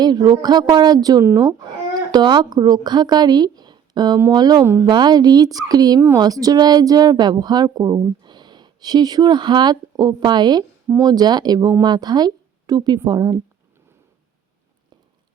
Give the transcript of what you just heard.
রক্ষা করার জন্য ত্বক রক্ষাকারী মলম বা rich cream moisturiser ব্যবহার করুন। শিশুর হাত ও পায়ে মোজা এবং মাথায় টুপি পরান।